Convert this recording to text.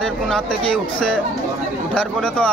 কোনা থেকে উঠছে, উঠার পরে তো।